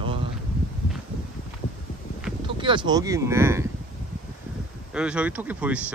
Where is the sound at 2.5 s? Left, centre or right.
Centre.